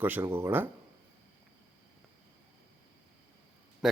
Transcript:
ಕ್ವಶನ್ಗೆ ಹೋಗೋಣ.